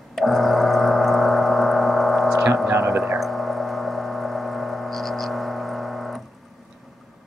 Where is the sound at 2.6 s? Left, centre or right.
Right.